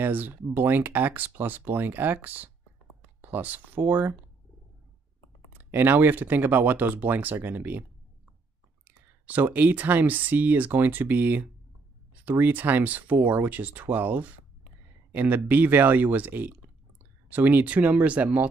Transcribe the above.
As blank x plus blank x plus 4. And now we have to think about what those blanks are going to be. So a times c is going to be 3 times 4, which is 12, and the b value was 8. So we need two numbers that